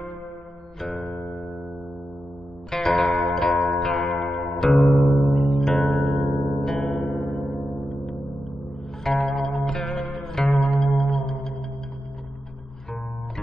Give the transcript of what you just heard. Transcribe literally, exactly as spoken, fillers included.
(no speech)